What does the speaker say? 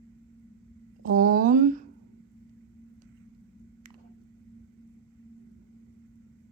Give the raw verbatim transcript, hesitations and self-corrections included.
on.